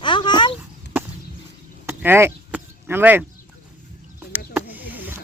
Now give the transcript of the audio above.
เอาครับ เฮ้ย เอาเว้ย